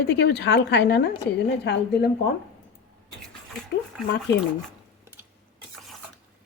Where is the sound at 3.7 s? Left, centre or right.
Left.